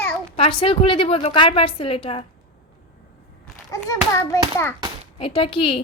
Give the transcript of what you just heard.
Parcel খুলে দিব তো। কার পার্সেল এটা? এটা কি?